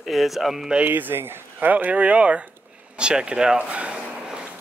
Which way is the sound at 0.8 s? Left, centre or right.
Right.